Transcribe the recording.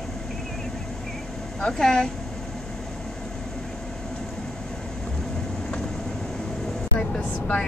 Okay. Typist by